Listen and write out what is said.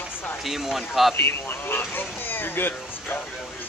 Team 1, copy. You're good.